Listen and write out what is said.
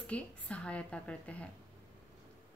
की सहायता करते हैं।